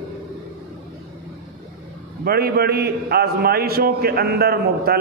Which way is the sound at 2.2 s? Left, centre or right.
Right.